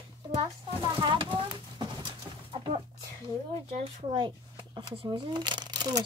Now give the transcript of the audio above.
The last time I had one, I bought two just for like, for some reason.